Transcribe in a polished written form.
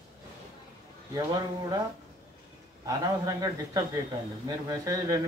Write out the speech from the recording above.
ఎవరు కూడా అనవసరంగా డిస్టర్బ్ చేయకండి. మీరు మెసేజ్లు ఎన్ని.